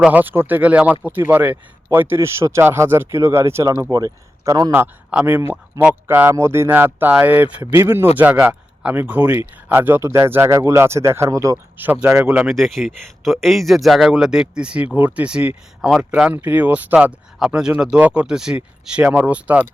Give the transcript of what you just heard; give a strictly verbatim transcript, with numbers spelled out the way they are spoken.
হজ করতে গেলে আমার প্রতিবারে পঁয়ত্রিশশো চার হাজার কিলো গাড়ি চালানো পড়ে। কারণ না আমি মক্কা, মদিনা, তায়েফ বিভিন্ন জায়গা আমি ঘুরি, আর যত জায়গাগুলো আছে দেখার মতো সব জায়গাগুলো আমি দেখি। তো এই যে জায়গাগুলো দেখতেছি, ঘুরতেছি, আমার প্রাণপ্রিয় ওস্তাদ, আপনার জন্য দোয়া করতেছি, সে আমার ওস্তাদ।